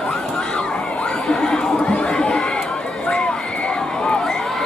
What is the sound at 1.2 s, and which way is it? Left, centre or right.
Chatter, centre.